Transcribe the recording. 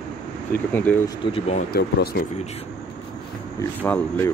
Fica com Deus, tudo de bom, até o próximo vídeo. E valeu!